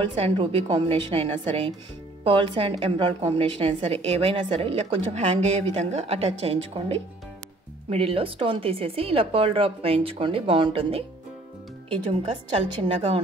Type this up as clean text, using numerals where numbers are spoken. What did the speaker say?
Pearls and ruby combination అయినా సరే, pearls and emerald combination అయినా సరే, ఏవైనా సరే ఇలా కొంచెం హ్యాంగ్ అయ్యే విధంగా అటాచ్ చేయించుకోండి. మిడిల్లో స్టోన్ తీసేసి ఇలా పర్ల్ డ్రాప్ వేయించుకోండి, బాగుంటుంది. ఈ జుమ్కాస్ చాలా చిన్నగా.